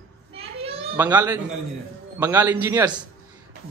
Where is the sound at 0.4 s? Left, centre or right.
Centre.